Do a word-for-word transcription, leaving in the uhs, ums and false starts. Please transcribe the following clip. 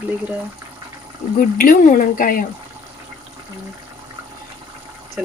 దగ్గర గుడ్లు, మునంకాయ.